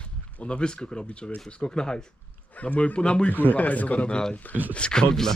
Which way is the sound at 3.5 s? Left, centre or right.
Left.